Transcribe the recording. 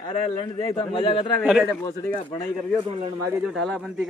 अरे लंड देख तो मजा कतरा वेरे भोसड़ी का बनाई कर दियो तुम लंड मागे जो ठाला पंती।